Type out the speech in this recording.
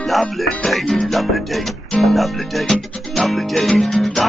Lovely day, lovely day, lovely day, lovely day.